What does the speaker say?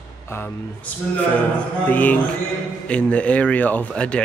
For being in the area of